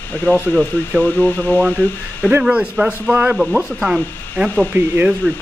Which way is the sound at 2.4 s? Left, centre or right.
Centre.